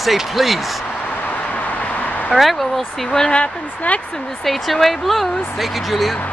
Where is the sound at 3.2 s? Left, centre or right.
Left.